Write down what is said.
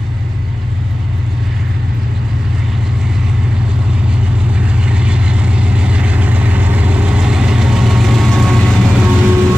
(no speech)